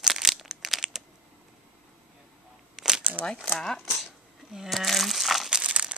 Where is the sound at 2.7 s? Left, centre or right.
Centre.